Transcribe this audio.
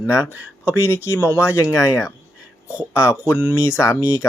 นะ เพราะพี่นิกกี้มองว่ายังไงอ่ะ คุณมีสามีกับ